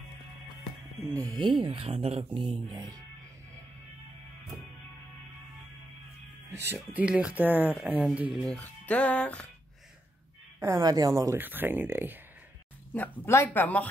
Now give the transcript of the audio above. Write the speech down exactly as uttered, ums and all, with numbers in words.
Nee, we gaan er ook niet in, jij. Zo, die ligt daar en die ligt daar. En waar die andere ligt, geen idee. Nou, blijkbaar mag